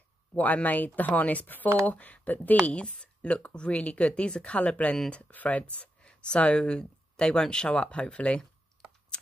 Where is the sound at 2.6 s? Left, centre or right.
Left.